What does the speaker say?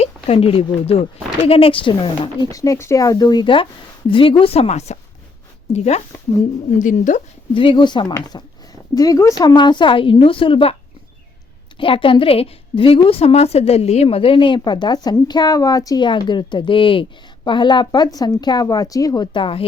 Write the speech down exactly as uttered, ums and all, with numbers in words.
ಕಂಡುಹಿಡಿಬೋದು. ಈಗ ನೆಕ್ಸ್ಟ್ ನೋಡೋಣ. ಈಗ ನೆಕ್ಸ್ಟ್ ಯಾವುದು? ಈಗ ದ್ವಿಗು ಸಮಾಸ. ಈಗ ಮುಂದಿಂದು ದ್ವಿಗು ಸಮಾಸ. ದ್ವಿಗು ಸಮಾಸ ಇನ್ನೂ ಸುಲಭ. ಯಾಕಂದರೆ ದ್ವಿಗು ಸಮಾಸದಲ್ಲಿ ಮೊದಲನೆಯ ಪದ ಸಂಖ್ಯಾವಾಚಿಯಾಗಿರುತ್ತದೆ. पहला पद संख्यावाची होता है.